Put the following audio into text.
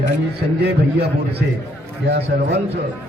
आणि संजय भैया बोरसे या सर्वांचं.